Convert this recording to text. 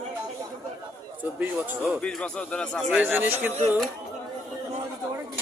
24 বছর। 24 বছর ধরে চাচা। এই জিনিস কিন্তু।